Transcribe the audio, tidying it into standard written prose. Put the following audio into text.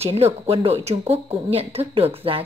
Chiến lược của quân đội Trung Quốc cũng nhận thức được giá.